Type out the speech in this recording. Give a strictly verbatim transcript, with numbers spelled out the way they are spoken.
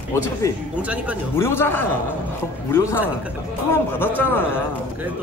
어차피 공짜니까요. 무료잖아. 무료잖아. 후원 받았잖아. 그래.